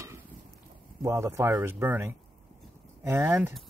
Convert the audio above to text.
while the fire is burning. And